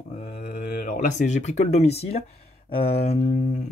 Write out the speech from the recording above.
Alors là, j'ai pris que le domicile.